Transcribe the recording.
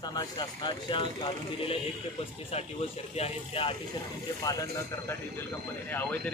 असताना शासनाच्या घालून दिलेल्या 1 ते 35 अटी व शर्ती आहेत, त्या अटी शर्तींचे पालन न करता डीबीएल कंपनीने अवैध.